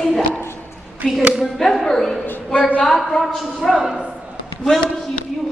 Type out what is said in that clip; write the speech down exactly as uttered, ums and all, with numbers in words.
That? Because remembering where God brought you from will keep you.